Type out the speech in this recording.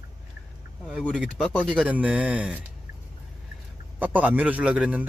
아이고, 우리 큐티 빡빡이가 됐네. 빡빡 안 밀어줄라 그랬는데.